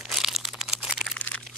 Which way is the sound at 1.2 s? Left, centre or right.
Left.